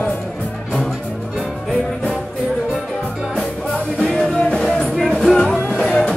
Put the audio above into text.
Maybe that didn't work out right, but we did the best we could.